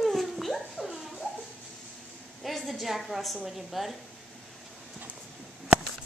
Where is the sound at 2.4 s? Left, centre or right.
Centre.